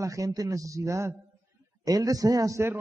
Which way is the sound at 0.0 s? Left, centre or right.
Right.